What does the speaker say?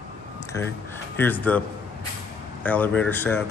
Okay, here's the elevator shaft.